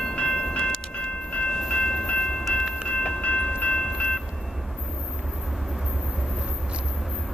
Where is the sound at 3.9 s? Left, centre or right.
Left.